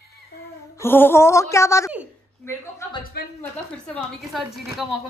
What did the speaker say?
हो क्या बात। मेरे को अपना बचपन मतलब फिर से मामी के साथ जीने का मौका।